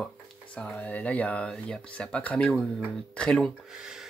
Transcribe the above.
Ça, là, ça n'a pas cramé très long.